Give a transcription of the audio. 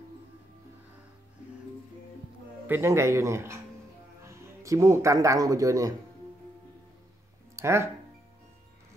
เป็นจั่งใดอยู่เนี่ย ขี้มูกตันดังบ่อยู่เนี่ย ฮะ